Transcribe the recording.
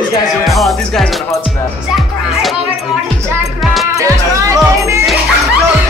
These guys went hard. These guys went hard tonight. Zachary, oh my God, Zachary. Zachary, baby.